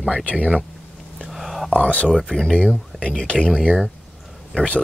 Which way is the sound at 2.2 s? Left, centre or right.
Centre.